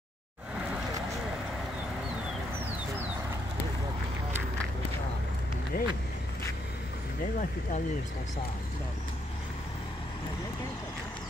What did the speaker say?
Ninguém vai ficar ali descansado. Não. Mas é que é.